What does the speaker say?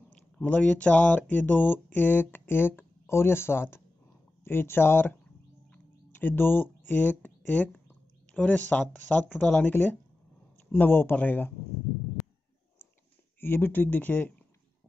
मतलब ये 4, ये 2, 1, 1 और ये 7, ये 4, ये 2, 1, 1 और ये 7, 7 टोटल आने के लिए 9 ओपन रहेगा। ये भी ट्रिक देखिए।